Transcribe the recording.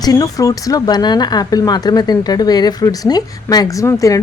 Chinnu ఫ్రూట్స్లో banana, Apple మాత్రమే తింటాడు. వేరే ఫ్రూట్స్ని మ్యాక్సిమం తినడు.